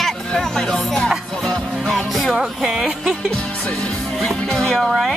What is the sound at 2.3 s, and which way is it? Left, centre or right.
Speech, centre.